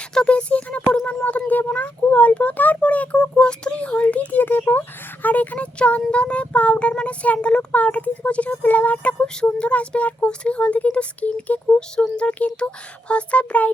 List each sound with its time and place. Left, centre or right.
0.3 s a child's voice: left